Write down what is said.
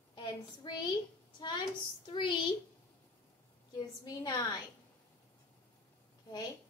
And 3 times 3 gives me 9. Okay?